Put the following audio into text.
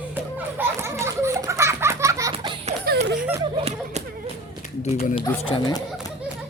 দুই বোনের দুষ্টামি।